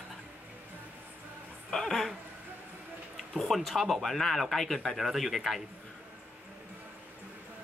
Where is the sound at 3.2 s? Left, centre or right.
Centre.